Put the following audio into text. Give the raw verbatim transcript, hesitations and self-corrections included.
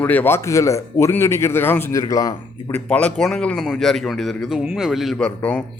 வாக்குகளை ஒருங்கிணைக்கிறதுக்காகவும் செஞ்சுருக்கலாம். இப்படி பல கோணங்களை நம்ம விசாரிக்க வேண்டியது இருக்குது. உண்மை வெளியில் வரட்டும்.